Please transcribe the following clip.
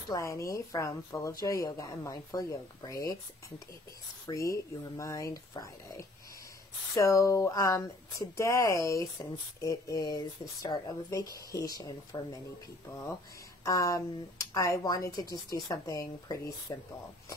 Lanny from Full of Joy Yoga and Mindful Yoga Breaks, and it is Free Your Mind Friday. So today, since it is the start of a vacation for many people, I wanted to just do something pretty simple.